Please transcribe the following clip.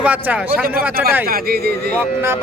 বাচ্চা, সামনে বাচ্চাটাই। জি জি জি। বকনা।